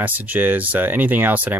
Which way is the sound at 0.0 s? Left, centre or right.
Right.